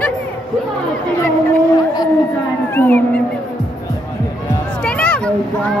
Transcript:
Stand up.